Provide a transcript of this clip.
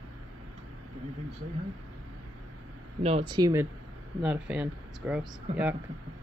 Anything to say, honey? No, it's humid. Not a fan. It's gross. Yuck.